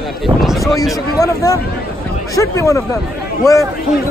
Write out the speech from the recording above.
So you should be one of them. Should be one of them. Who